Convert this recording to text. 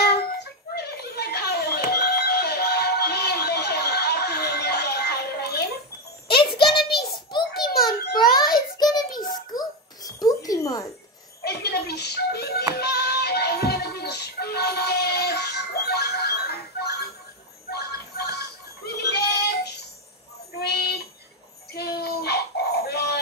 Subscribe if you like Halloween. 'Cause me and Vincent absolutely love Halloween. It's gonna be spooky month, bro. It's gonna be spooky month. It's gonna be spooky month, and we're gonna do the spooky dance. Spooky dance. 3, 2, 1.